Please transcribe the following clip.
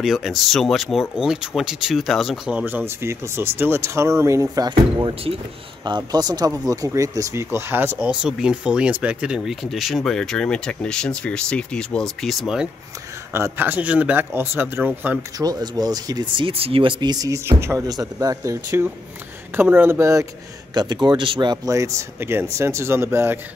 Audio, and so much more. Only 22,000 kilometers on this vehicle, so still a ton of remaining factory warranty. Plus, on top of looking great, this vehicle has also been fully inspected and reconditioned by our journeyman technicians for your safety as well as peace of mind. Passengers in the back also have their own climate control as well as heated seats, USB-Cs, chargers at the back there too. Coming around the back, got the gorgeous wrap lights, again, sensors on the back.